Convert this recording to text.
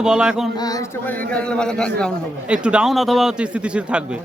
বলা এখন হ্যাঁ, স্ট্রবেরি বাজার ডাউন হবে, একটু ডাউন অথবা হচ্ছে স্থিতিশীল থাকবে।